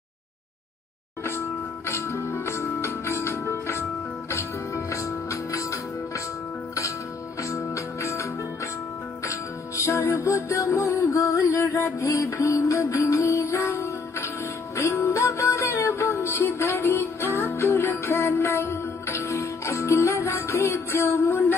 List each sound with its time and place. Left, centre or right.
1.9 s music: left
7.3 s music: left